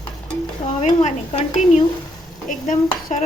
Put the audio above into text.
તો હવે હું આને કન્ટિન્યુ એકદમ સરસ.